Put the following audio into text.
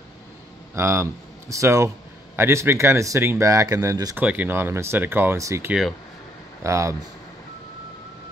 So I just been kind of sitting back and then just clicking on them instead of calling CQ.